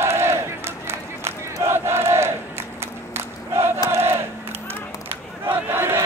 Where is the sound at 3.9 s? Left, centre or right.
Right.